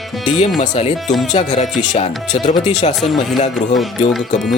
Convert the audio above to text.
DM मसाले, तुमच्या घराची शान. छत्रपती शासन महिला गृह उद्योग कबनूर.